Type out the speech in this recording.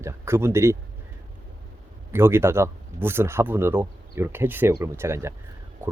그분들이 여기다가 무슨 화분으로 이렇게 해주세요. 그러면 제가 이제.